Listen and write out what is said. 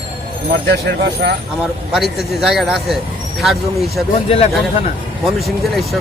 তোমার দেশের ভাষা? আমার বাড়িতে যে জায়গাটা আছে খাট জমি হিসাবে। কোন জেলা, কোন থানা? ময়মনসিংহ জেলা, ঈশ্বর।